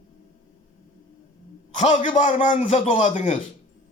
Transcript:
Xalqı barmağınıza doladınız.